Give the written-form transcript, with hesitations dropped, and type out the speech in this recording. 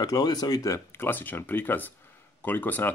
Dakle, ovdje sad vidite klasičan prikaz koliko sam ja